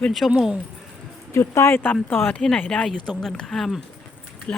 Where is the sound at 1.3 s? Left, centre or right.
Left.